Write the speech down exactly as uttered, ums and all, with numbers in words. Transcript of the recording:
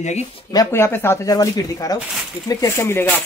जाएगी। मैं आपको यहाँ पे सात हजार वाली किट दिखा रहा हूँ, इसमें क्या क्या मिलेगा।